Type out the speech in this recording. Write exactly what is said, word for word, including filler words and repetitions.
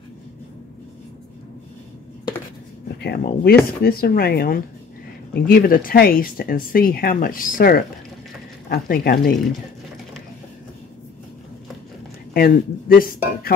Okay, I'm gonna whisk this around and give it a taste and see how much syrup I think I need. And this